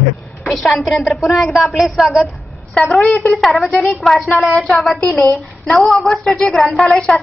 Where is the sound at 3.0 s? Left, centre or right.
Left.